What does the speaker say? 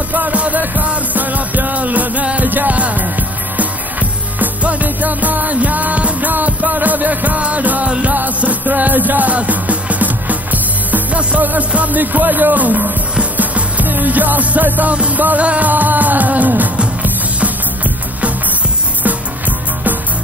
Para dejarse la piel en ella. Bonita mañana para viajar a las estrellas. La soga está en mi cuello y ya se tambalea.